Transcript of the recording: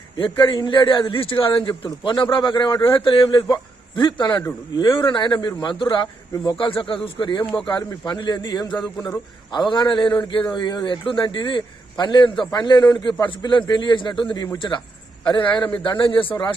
ఎక్కడ ఇన్లేడి అది లిస్ట్ కాదని చెప్తుండు. పొన్నం ప్రభాకర్ ఏమంటాడు, ఏం లేదు పో అని అంటుండు. ఎవరు నాయన మీరు మంత్రురా, మీ మొక్కలు చక్కగా చూసుకొని ఏం మొక్కలు, మీ పని లేనిది ఏం చదువుకున్నారు, అవగాహన లేనివానికి ఏదో ఎట్లుందంటే ఇది పని లేనివానికి పడుచు పిల్లని పెళ్లి చేసినట్టుంది నీ ముచ్చట. అరే నాయన మీ దండం చేస్తాం రాష్ట్ర.